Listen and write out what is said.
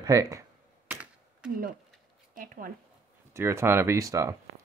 Pick. No, that one. Giratina V-Star.